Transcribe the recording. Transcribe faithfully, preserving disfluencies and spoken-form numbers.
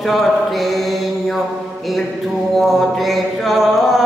Sostegno, il tuo tesoro.